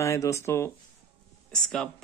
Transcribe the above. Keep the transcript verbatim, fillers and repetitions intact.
है दोस्तों इसका।